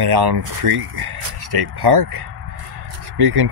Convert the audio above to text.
At Alum Creek State Park, speaking.